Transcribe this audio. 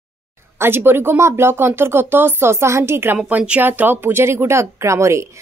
ଆଜି ବୋରିଗୁମା ବ୍ଲକ ଅନ୍ତର୍ଗତ ଶଶାହାଣ୍ଡି ଗ୍ରାମ ପଞ୍ଚାୟତର ପୂଜାରୀଗୁଡ଼ା ଗ୍ରାମରେ।